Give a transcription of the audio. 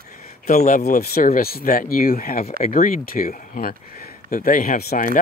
the level of service that you have agreed to or that they have signed